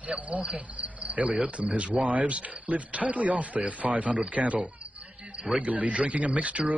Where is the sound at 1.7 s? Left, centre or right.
Right.